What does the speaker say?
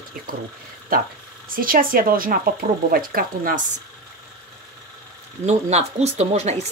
Икру. Так, сейчас я должна попробовать, как у нас, ну, на вкус, то можно и.